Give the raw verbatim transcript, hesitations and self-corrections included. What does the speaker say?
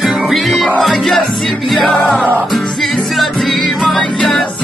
Любимая семья, здесь родимая.